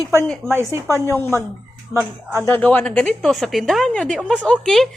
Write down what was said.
Maisipan yung gagawa ng ganito sa tindahan nyo, di mas okay.